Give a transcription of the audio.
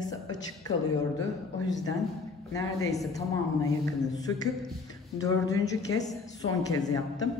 Açık kalıyordu. O yüzden neredeyse tamamına yakını söküp dördüncü kez son kez yaptım.